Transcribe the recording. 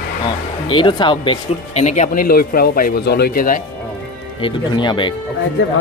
অঁ, এইটোত চাওক, বেগটোত এনেকৈ আপুনি লৈ ফুৰাব পাৰিব য'লৈকে যায়। এইটো ধুনীয়া বেগ।